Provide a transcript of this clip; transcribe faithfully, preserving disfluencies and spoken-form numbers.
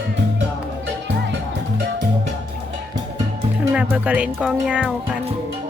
ทางหน้าเพิ่นก็เล่นกลองยาวกัน.